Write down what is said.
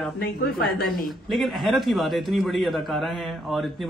नहीं, कोई फायदा नहीं। लेकिन हैरत की बात है, इतनी बड़ी अदाकारा हैं और इतनी।